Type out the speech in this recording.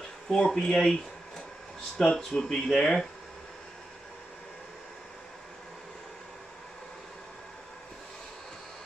4BA studs would be there.